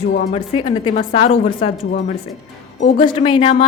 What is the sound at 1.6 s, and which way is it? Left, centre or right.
Speech, left.